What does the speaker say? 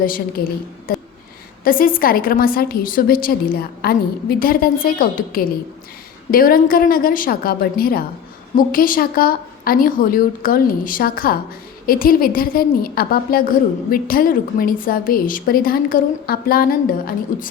मार्गदर्शन केले. तसेच कार्यक्रमासाठी शुभेच्छा दिल्या आणि विद्यार्थ्यांचे कौतुक केले. देवरंकर नगर शाखा बडनेरा मुख्य शाखा आणि हॉलिवूड कॉलनी शाखा येथील विद्यार्थ्यांनी आपापल्या घरून विठ्ठल रुक्मिणीचा वेश परिधान करून आपला आनंद आणि उत्साह.